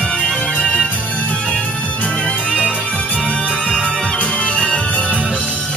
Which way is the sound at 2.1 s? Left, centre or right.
Left.